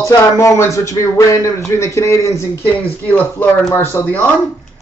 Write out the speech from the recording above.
All-time moments, which will be random between the Canadiens and Kings, Guy Lafleur and Marcel Dionne.